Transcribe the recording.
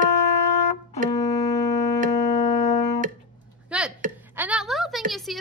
Good. And that little thing you see